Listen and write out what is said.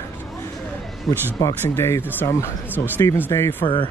Which is Boxing Day to some. So Stephen's Day for